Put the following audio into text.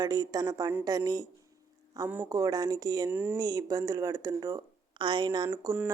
తన పంటని అమ్ముకోవడానికి ఎన్ని ఇబ్బందులు పడుతుండ్రో ఆయన అనుకున్న.